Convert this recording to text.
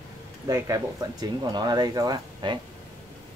Đây cái bộ phận chính của nó là đây các bác. Đấy.